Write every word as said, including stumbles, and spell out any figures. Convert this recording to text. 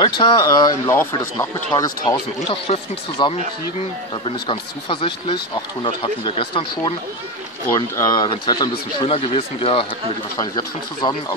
Heute äh, im Laufe des Nachmittages tausend Unterschriften zusammenkriegen, da bin ich ganz zuversichtlich. achthundert hatten wir gestern schon und äh, wenn das Wetter ein bisschen schöner gewesen wäre, hätten wir die wahrscheinlich jetzt schon zusammen.